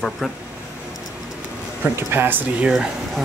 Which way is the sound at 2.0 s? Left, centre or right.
Right.